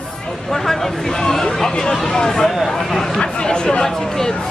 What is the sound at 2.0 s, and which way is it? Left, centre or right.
Speech, centre.